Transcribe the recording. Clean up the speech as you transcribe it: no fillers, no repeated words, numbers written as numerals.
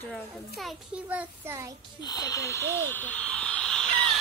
Looks like he looks like he's super big.